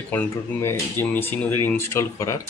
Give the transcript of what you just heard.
Control রুমে যে machine ওদের ইনস্টল করার।